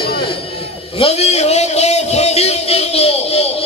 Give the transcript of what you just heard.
غنی ہو تو فقیر کر دو۔